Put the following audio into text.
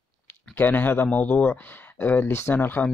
كان هذا موضوع للسنة الخامسة.